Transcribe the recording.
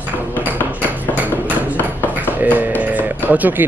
8 kilos.